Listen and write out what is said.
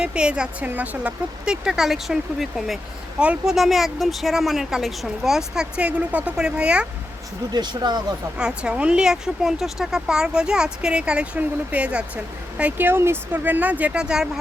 পেয়ে যাচ্ছেন মাশাআল্লাহ। প্রত্যেকটা কালেকশন খুবই কমে, অল্প দামে একদম সেরা মানের কালেকশন। গজ থাকছে এগুলো কত করে ভাইয়া? শুধু 150 টাকা গজ আপু। আচ্ছা, অনলি 150 টাকা পার গজে আজকের এই কালেকশনগুলো পেয়ে যাচ্ছেন, তাই কেউ মিস করবেন না। যেটা যার ভালো।